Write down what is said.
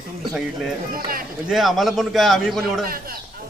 सांगितले म्हणजे आम्हाला पण काय, आम्ही पण एवढं.